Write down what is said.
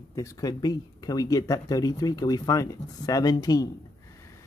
This could be. Can we get that 33? Can we find it? 17.